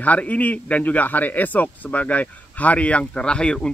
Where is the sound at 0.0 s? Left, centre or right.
Left.